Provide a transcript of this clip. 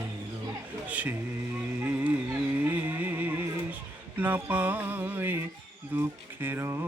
শেষ, না পায় দুঃখের।